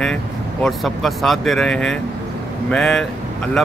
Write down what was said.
हैं और सबका साथ दे रहे हैं। मैं अल्लाह।